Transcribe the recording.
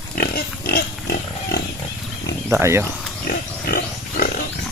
Tayo.